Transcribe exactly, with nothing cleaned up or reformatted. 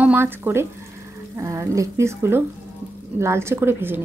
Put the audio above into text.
কম আঁচ করে লেগ পিসগুলো লালচে করে ভেজে।